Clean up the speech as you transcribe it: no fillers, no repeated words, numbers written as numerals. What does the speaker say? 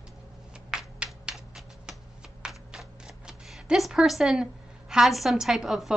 This person has some type of